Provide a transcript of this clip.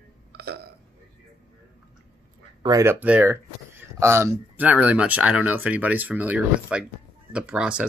Right up there. Not really much. I don't know if anybody's familiar with like the process.